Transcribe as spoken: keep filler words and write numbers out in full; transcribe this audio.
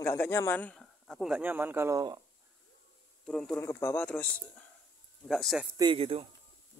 Nggak nggak nyaman, aku nggak nyaman kalau turun-turun ke bawah terus nggak safety gitu.